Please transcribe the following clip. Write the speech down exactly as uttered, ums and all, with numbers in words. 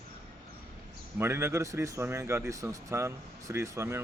મણિનગર શ્રી સ્વામિનારાયણ ગાદી સંસ્થાન શ્રી સ્વામિનારાયણ.